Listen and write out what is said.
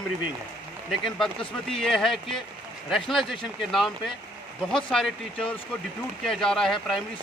Wing है, लेकिन बदकिस्मती ये है कि रैशनलाइजेशन के नाम पे बहुत सारे टीचर्स को डिप्यूट किया जा रहा है प्राइमरी।